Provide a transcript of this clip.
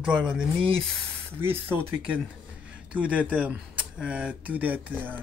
Drive underneath. We thought we can do that.